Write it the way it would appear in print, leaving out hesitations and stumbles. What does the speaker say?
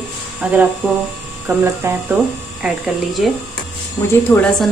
अगर आपको कम लगता है तो ऐड कर लीजिए। मुझे थोड़ा सा।